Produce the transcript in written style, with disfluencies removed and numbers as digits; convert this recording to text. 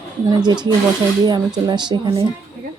এখানে জেঠিকে বসাই দিয়ে আমি চলে আসছি এখানে।